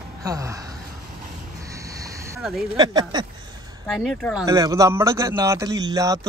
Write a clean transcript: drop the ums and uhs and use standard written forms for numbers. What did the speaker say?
അതെ, ഇത് കണ്ടോ? തന്നെ ഇട്ടോളാം. അല്ലേ? അപ്പൊ നമ്മുടെ നാട്ടിൽ ഇല്ലാത്ത.